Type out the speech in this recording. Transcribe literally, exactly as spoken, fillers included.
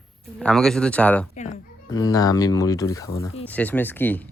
আমাকে শুধু চা দাও। না, আমি মুড়ি টুড়ি খাবো না। শেষমেশ কি?